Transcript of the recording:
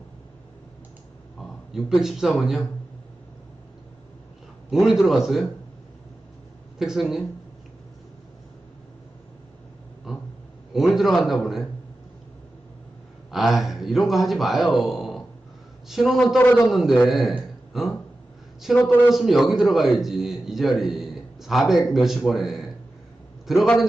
아, 614원이요? 오늘 들어갔어요? 택스님? 어? 오늘 들어갔나 보네. 아, 이런 거 하지 마요. 신호는 떨어졌는데, 어? 신호 떨어졌으면 여기 들어가야지. 이 자리. 400 몇십 원에. 들어가는